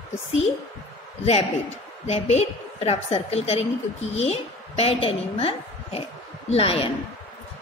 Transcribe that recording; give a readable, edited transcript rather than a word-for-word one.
तो सी rabbit, rabbit पर आप सर्कल करेंगे क्योंकि ये पेट एनिमल है। लायन।